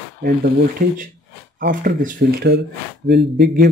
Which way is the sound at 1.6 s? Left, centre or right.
Right.